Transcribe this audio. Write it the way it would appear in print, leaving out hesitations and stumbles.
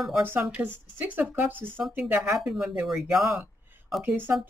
Or some, because Six of Cups is something that happened when they were young. Okay, something.